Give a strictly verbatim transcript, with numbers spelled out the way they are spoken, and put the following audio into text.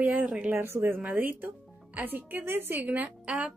Voy a arreglar su desmadrito, así que designa a